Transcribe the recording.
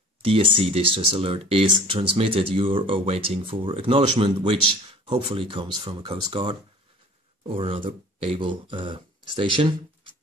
DSC distress alert is transmitted. You're waiting for acknowledgement, which hopefully comes from a Coast Guard or another able station.